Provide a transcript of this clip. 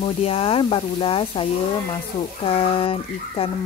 Kemudian barulah saya masukkan ikan.